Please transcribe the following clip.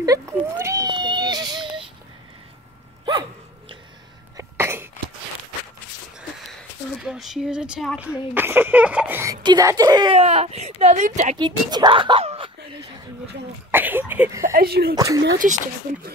Oh gosh, she is attacking. Get out there! Now they're attacking each other. As you know, do not disturb them.